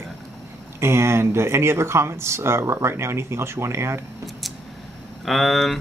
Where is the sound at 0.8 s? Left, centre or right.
Right.